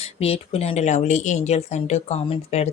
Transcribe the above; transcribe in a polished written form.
Beautiful and lovely angels అంటూ comments పెడుతూ.